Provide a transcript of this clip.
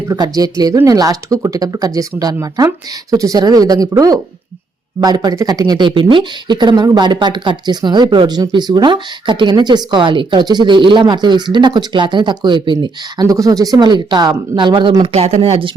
ఇప్పుడు కట్ చేయట్లేదు, నేను లాస్ట్కు కుట్టేటప్పుడు కట్ చేసుకుంటాను అనమాట. సో చూసారు కదా, ఈ విధంగా ఇప్పుడు బాడీ పార్ట్ అయితే కటింగ్ అయితే అయిపోయింది. ఇక్కడ మనకు body part cut చేసుకున్నాం కదా, ఇప్పుడు ఒరిజినల్ పీస్ కూడా కటింగ్ అనేది చేసుకోవాలి. ఇక్కడ వచ్చేసి ఇది ఇలా మడత వేసింటే నాకు కొంచెం క్లాత్ అనేది తక్కువ అయిపోయింది. అందుకోసం వచ్చేసి మళ్ళీ నలుమడత మన క్లాత్ అనేది అడ్జస్ట్మెంట్.